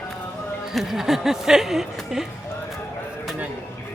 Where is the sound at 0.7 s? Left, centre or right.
Centre.